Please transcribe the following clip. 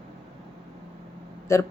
तर.